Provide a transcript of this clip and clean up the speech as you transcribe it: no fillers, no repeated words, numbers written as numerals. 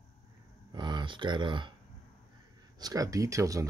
It's got details on